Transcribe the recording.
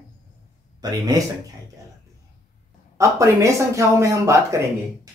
परिमेय संख्याएं कहलाती हैं। अब परिमेय संख्याओं में हम बात करेंगे।